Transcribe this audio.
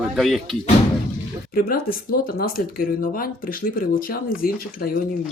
Да які тепер? Прибрати скло та наслідки руйнувань прийшли прилучани з інших районів.